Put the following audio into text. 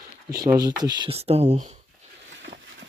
Myślała, że coś się stało.